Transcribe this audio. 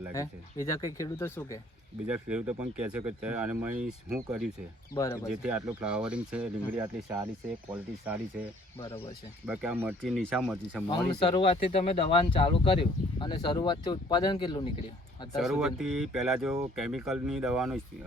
લાગે છે. બીજા કઈ ખેડૂતો શું કે? બીજા ખેડૂતો પણ કહે છે કે તે આને મેં શું કર્યું છે જેથી આટલું ફ્લાવરિંગ છે, રીંગણી આટલી સારી છે, ક્વોલિટી સારી છે. બરોબર છે. બાકી આ મરચી નિશા મરચી છે, આમ મોરી છે. શરૂઆતથી તમે દવાનું ચાલુ કર્યું અને શરૂઆતથી ઉત્પાદન કેટલું નીકળ્યું અત્યાર સુધી? શરૂઆતથી પહેલાં જો કેમિકલની દવાનો.